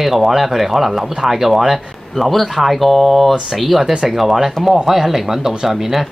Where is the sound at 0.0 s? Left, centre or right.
Centre.